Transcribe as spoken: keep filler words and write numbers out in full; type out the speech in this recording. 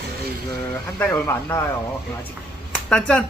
이거 한 달에 얼마 안 나와요. 아직 딴짠.